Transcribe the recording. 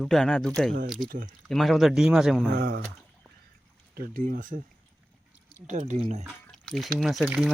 দুটা না দুটাই? হ্যাঁ, দুটো। এই মাছের মধ্যে ডিম আছে মনে হয়। হ্যাঁ, এটা ডিম আছে, এটা ডিম নাই। এই শিং মাছের ডিম।